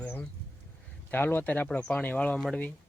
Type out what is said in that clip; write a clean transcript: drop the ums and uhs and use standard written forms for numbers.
હું ચાલો અત્યારે આપણે પાણી વાળવા મળવી.